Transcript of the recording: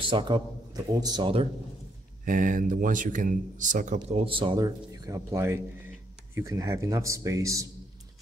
Suck up the old solder, and once you can suck up the old solder, you can have enough space.